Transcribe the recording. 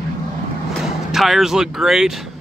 Tires look great.